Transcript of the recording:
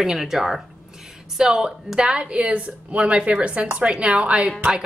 In a jar. So that is one of my favorite scents right now. I